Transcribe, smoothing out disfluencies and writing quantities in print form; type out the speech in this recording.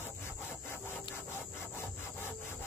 (no speech)